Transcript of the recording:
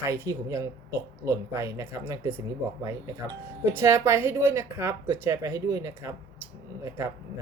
ที่ผมยังตกหล่นไปนะครับ นั่นคือสิ่งที่บอกไว้นะครับ กดแชร์ไปให้ด้วยนะครับ กดแชร์ไปให้ด้วยนะครับ